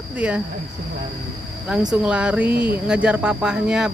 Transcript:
Dia langsung lari ngejar papahnya.